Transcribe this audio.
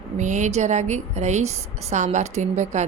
ಮೇಜರಾಗಿ rice sambar ತಿನ್ನಬೇಕಾದ್ರೆ.